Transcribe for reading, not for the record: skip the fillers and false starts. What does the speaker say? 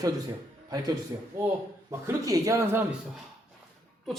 밝혀주세요. 밝혀주세요. 막 그렇게 얘기하는 사람도 있어. 또.